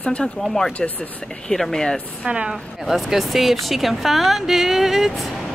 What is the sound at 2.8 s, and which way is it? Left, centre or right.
Speech, centre.